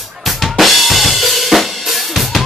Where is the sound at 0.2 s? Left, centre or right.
Centre.